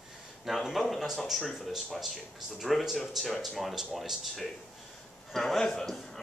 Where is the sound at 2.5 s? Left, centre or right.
Centre.